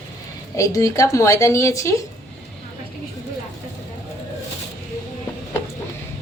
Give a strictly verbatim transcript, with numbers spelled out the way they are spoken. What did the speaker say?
এই দুই কাপ ময়দা নিয়েছি।